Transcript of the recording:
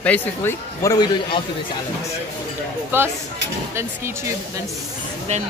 Basically, what are we doing after this, Alex? Bus, then ski tube, then.